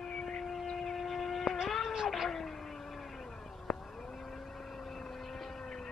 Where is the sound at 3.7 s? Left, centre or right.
Centre.